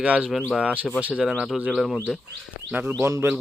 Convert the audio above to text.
আসবেন বা আশেপাশে যারা নাটোর জেলার মধ্যে নাটোর বনবেল।